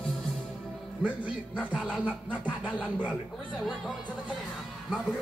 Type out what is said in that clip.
Men di, nan kanal la n prale. And we said, we're going to the canal. M ap.